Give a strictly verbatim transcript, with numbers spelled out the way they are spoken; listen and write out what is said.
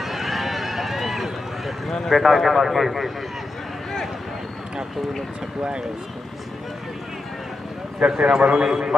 बेताल के पास गेंद। आपको वो लोग छपवाएगा उसको। जर्सी नंबर उन्नीस।